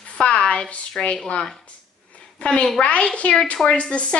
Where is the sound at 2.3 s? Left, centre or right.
Left.